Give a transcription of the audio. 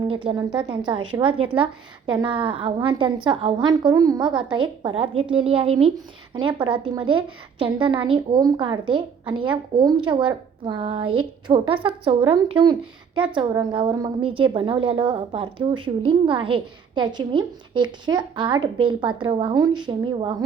घेतल्यानंतर त्यांचा आशीर्वाद घेतला, त्यांचं आव्हान करून मग आता एक परात घेतलेली आहे मी आणि या परातीमध्ये चंदन आणि ओम काढते आणि या ओमच्या वर एक छोटासा चौरंग ठेवून त्या चौरंगावर मग मी जे बनवलेलं पार्थिव शिवलिंग आहे त्याची मी 108 बेलपात्र वाहून, शेमी वाहून.